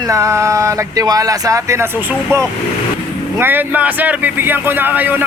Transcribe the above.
Na nagtiwala sa atin na susubok. Ngayon mga sir, bibigyan ko na kayo ng